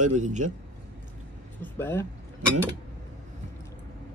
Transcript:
Kaybedince. Sus be. Hı?